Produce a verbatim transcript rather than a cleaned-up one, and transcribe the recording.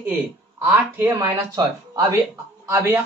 ए, आठ ए माइनस छः। अभी अभी।